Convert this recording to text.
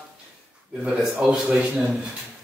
Wenn wir das ausrechnen,